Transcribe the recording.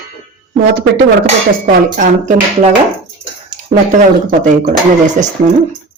మూత పెట్టి ఉడకపెట్టేసుకోవాలి. ఆనపకాయ ముక్కలాగా మెత్తగా ఉడికిపోతాయి కూడా. నేను వేసేస్తున్నాను.